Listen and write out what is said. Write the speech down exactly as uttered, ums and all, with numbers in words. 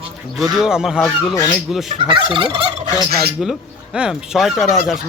যদিও আমার হাঁসগুলো অনেকগুলো হাঁস ছিল, সব হাঁসগুলো, হ্যাঁ, ছয়টা রাজহাঁস।